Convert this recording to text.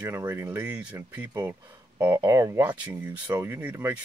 Generating leads, and people are watching you. So you need to make